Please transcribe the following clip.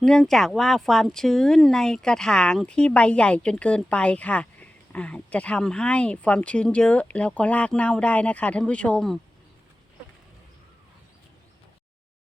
เนื่องจากว่าความชื้นในกระถางที่ใบใหญ่จนเกินไปค่ะ จะทำให้ความชื้นเยอะแล้วก็รากเน่าได้นะคะท่านผู้ชม